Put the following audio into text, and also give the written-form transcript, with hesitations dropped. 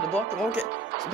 Tilbake, ok.